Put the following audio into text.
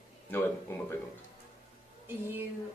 Não é uma pergunta. You.